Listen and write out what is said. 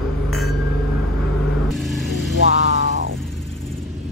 Wow.